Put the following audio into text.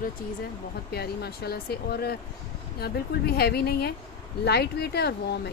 चीज़ है, बहुत प्यारी माशाल्लाह से, और बिल्कुल भी हैवी नहीं है, लाइट वेट है और वार्म है।